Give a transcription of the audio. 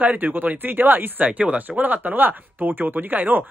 えるということについては一切手を出してこなかったのが東京都議会の